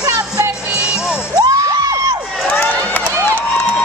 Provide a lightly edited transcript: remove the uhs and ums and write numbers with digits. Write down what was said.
Baby!